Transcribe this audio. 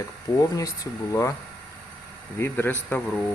Як повністю була відреставрована.